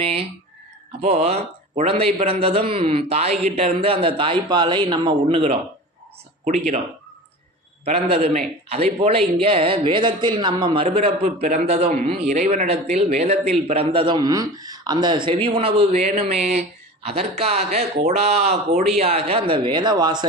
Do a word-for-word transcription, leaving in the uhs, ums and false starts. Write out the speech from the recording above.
அப்போது குழந்தை பிறந்ததும் தாய்கிட்ட இருந்து அந்த தாய்ப்பாலை நம்ம உண்ணுகிறோம், குடிக்கிறோம் பிறந்ததுமே. அதை போல் இங்கே வேதத்தில் நம்ம மறுபிறப்பு பிறந்ததும், இறைவனிடத்தில் வேதத்தில் பிறந்ததும் அந்த செவி உணவு வேணுமே, அதற்காக கோடா கோடியாக அந்த வேத வாச.